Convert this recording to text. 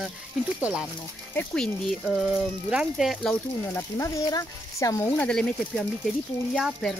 In tutto l'anno e quindi durante l'autunno e la primavera siamo una delle mete più ambite di Puglia per